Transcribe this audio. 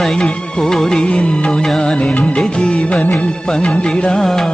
കോരിയിന്നു ഞാൻ എന്റെ ജീവനിൽ പങ്കിടാം.